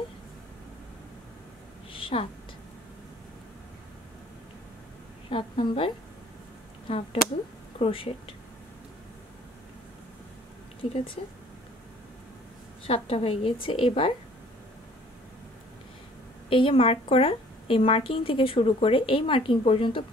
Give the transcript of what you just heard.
7, 7 নম্বর half double crochet. ঠিক আছে, 7টা হয়ে গিয়েছে। এবার এই যে মার্ক করা, এই মার্কিং থেকে শুরু করে এই মার্কিং পর্যন্ত।